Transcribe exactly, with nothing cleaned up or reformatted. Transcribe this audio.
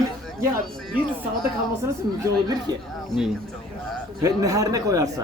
Ya bir sahada kalması nasıl mümkün olabilir ki? Neyin? Her, her ne koyarsa.